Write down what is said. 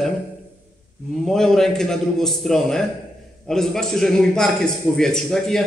Moją rękę na drugą stronę, ale zobaczcie, że mój bark jest w powietrzu, tak? I ja